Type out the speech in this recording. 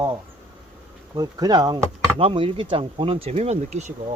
그냥 나무 일기장 보는 재미만 느끼시고.